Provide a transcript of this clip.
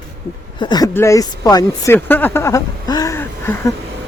Для іспанців.